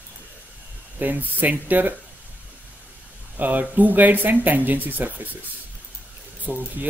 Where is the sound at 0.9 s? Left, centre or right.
Right.